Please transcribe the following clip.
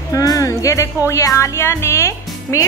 ये देखो, ये आलिया ने मीट।